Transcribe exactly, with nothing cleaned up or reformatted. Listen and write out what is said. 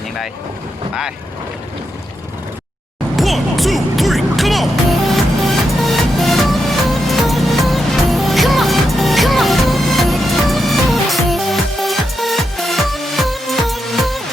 ยังไงไป One, two, three, come on! Come on, come on.